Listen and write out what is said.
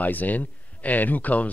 in, and who comes